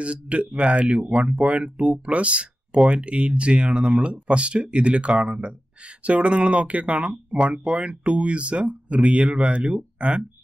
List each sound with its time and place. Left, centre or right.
0.0 s speech: right